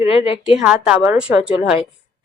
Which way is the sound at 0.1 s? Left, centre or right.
Left.